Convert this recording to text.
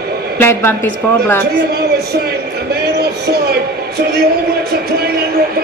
Play advantage for All Blacks. TMO is saying a man offside, so the All Blacks are playing under.